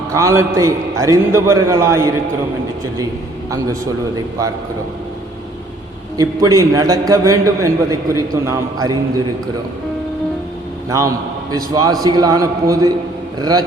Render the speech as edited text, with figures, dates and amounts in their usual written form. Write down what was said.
காலத்தை அறிந்தவர்களாய் இருக்கிறோம் என்று சொல்லி அங்கு சொல்வதை பார்க்கிறோம். இப்படி நடக்க வேண்டும் என்பதை குறித்து நாம் அறிந்திருக்கிறோம். நாம் விசுவாசிகளான போது.